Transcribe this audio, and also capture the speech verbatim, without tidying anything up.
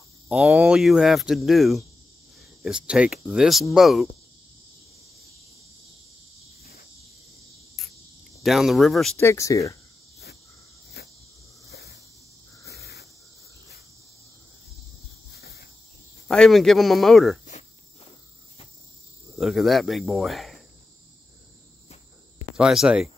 All you have to do is take this boat down the river Styx here. I even give them a motor. Look at that big boy. So I say,